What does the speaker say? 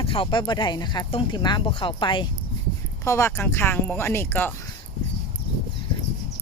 เข้าไปบ่ได้นะคะ ตรงที่หมาบ่เข้าไป เพราะว่าข้างๆหมองอันนี้ก็